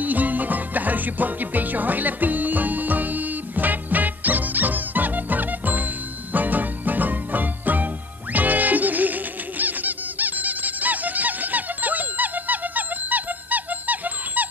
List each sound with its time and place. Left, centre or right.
0.0 s music: right